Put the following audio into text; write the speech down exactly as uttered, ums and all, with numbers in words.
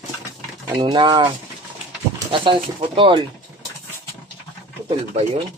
Ano na? Nasaan si Putol? Putol ba yun?